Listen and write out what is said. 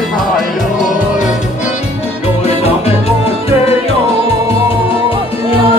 Joj, da me hoće joj.